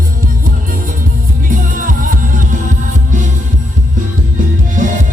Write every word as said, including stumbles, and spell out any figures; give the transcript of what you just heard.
วิวา